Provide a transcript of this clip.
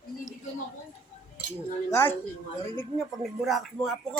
Binibigyan ako. Guys, narinig niyo pag nagmura ako sa mga apo ko.